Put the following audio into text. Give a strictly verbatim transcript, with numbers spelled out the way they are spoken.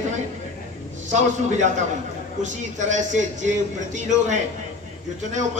में सब सूख जाता है। उसी तरह से जे व्रती लोग हैं, जितने।